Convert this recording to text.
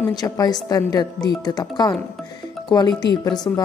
Mencapai standard ditetapkan. Kualiti persembahan.